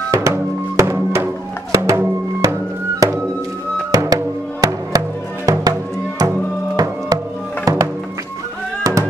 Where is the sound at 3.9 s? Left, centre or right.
Right.